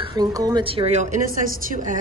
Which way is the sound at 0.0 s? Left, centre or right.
Centre.